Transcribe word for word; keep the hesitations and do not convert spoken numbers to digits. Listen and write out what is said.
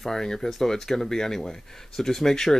Firing your pistol, it's gonna be anyway. So just make sure.